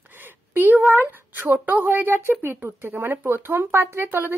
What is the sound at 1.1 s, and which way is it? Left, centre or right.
Speech, right.